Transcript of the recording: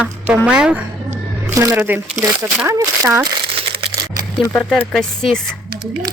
Помел номер 1, 900 грамів. Так. Імпортер Кассіс.